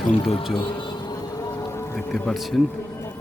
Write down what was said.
সৌন্দর্য দেখতে পাচ্ছেন।